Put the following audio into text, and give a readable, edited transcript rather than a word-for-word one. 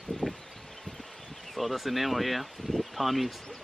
So that's the name right here, Tommy's.